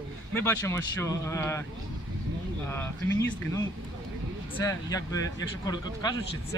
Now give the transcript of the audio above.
Ми бачимо, що феміністки, ну, це якби, якщо коротко кажучи, це.